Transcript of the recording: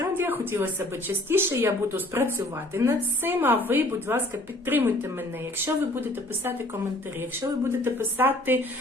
Хотілося б частіше, я буду спрацювати над цим, а ви, будь ласка, підтримуйте мене. Якщо ви будете писати коментарі, якщо ви будете писати